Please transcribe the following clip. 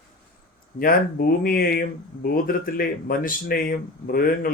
ഞാൻ ഭൂമിയെയും ഭൂതലത്തിലെ മനുഷ്യനെയും മൃഗങ്ങളെയും.